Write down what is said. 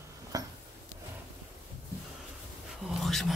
Volgens mij.